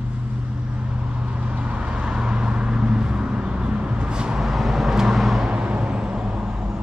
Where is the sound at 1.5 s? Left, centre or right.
Right.